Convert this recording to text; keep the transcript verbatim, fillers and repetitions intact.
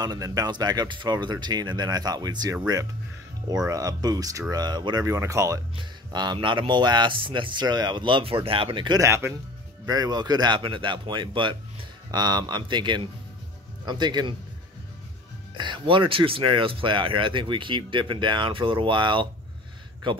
And then bounce back up to twelve or thirteen, and then I thought we'd see a rip or a boost or a whatever you want to call it. Um, not a M O A S necessarily. I would love for it to happen. It could happen. Very well could happen at that point. But um, I'm thinking, I'm thinking one or two scenarios play out here. I think we keep dipping down for a little while, a couple.